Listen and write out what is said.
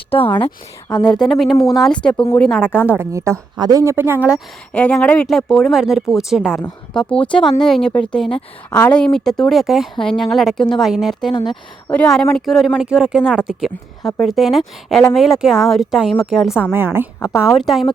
ഇഷ്ടമാണ്. അന്നേരത്തേന് പിന്നെ 3-4 സ്റ്റെപ്പും കൂടി നടക്കാൻ തുടങ്ങി കേട്ടോ. അത് കഴിഞ്ഞപ്പോൾ ഞങ്ങളുടെ വീട്ടിൽ എപ്പോഴും വരുന്നൊരു പൂച്ച ഉണ്ടായിരുന്നു. അപ്പോൾ ആ പൂച്ച വന്നു കഴിഞ്ഞപ്പോഴത്തേന് ആൾ ഈ മുറ്റത്തൂടെയൊക്കെ ഞങ്ങൾ ഇടയ്ക്കൊന്ന് വൈകുന്നേരത്തേനൊന്ന് ഒരു അരമണിക്കൂർ ഒരു മണിക്കൂറൊക്കെ ഒന്ന് നടത്തിക്കും. അപ്പോഴത്തേന് ഇളം വെയിലൊക്കെ ആ ഒരു ടൈമൊക്കെ ഒരു സമയമാണേ. അപ്പോൾ ആ ഒരു ടൈമൊക്കെ.